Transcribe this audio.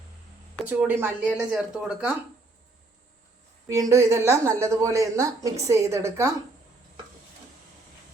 കുറച്ചുകൂടി മല്ലിയില ചേർത്ത് കൊടുക്കാം. വീണ്ടും ഇതെല്ലാം നല്ലതുപോലെ ഒന്ന് മിക്സ് ചെയ്തെടുക്കാം.